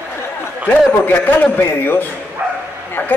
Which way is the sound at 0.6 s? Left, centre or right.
Left.